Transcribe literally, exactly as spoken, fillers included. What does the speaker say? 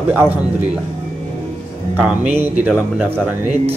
Tapi alhamdulillah kami di dalam pendaftaran ini.